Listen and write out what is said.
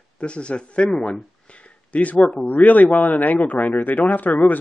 This is a thin one. These work really well in an angle grinder. They don't have to remove as